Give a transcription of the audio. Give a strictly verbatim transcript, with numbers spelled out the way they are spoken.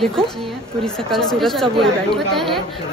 देखो पूरी शकल सूरत सब वही बैठी। पता है।